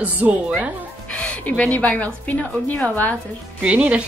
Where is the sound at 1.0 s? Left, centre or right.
Left.